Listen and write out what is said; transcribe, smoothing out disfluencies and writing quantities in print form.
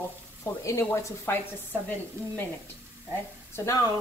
For anywhere to 5 to 7 minutes. Right? So now.